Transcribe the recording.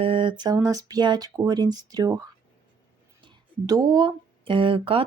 Це у нас 5 корінь з 3, до k.